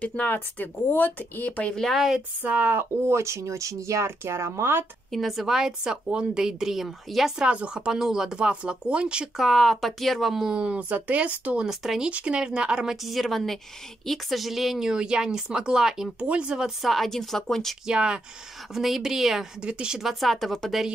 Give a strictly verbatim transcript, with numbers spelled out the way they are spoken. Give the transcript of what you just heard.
Пятнадцатый год, и появляется очень-очень яркий аромат, и называется он Daydream. Я сразу хапанула два флакончика, по первому затесту, на страничке, наверное, ароматизированный, и, к сожалению, я не смогла им пользоваться. Один флакончик я в ноябре две тысячи двадцатого подарила.